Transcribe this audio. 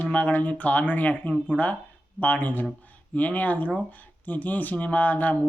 ಸಿನಿಮಾಗಳಲ್ಲಿ comedy acting ಕೂಡ ಮಾಡಿದರು. ಏನೇ ಆದರೂ ತಿಥಿ ಸಿನಿಮಾದ.